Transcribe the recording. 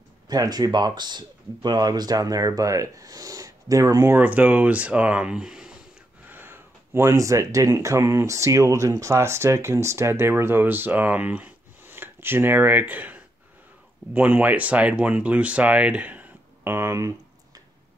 pantry box while I was down there, but they were more of those ones that didn't come sealed in plastic. Instead, they were those generic one white side, one blue side.